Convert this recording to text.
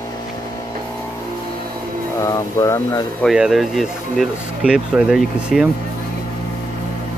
But I'm not, oh yeah, there's these little clips right there, you can see them.